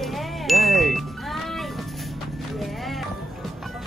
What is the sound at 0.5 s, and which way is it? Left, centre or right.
Music, centre.